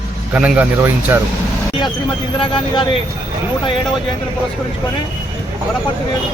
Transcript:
ఘనంగా నిర్వహించారు. శ్రీమతి ఇందిరాగాంధీ గారి 107వ జయంతిని పురస్కరించుకొని వనపర్తి.